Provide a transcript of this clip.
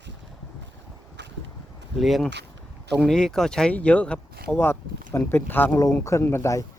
เรียง ตรงนี้ก็ใช้เยอะครับ เพราะว่ามันเป็นทางลงขึ้นบันได